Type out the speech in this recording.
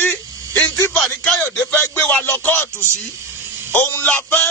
Ntí Fani Káyọ̀dé fẹ́ gbé wa lọ kóòtù sí, òun la fẹ́.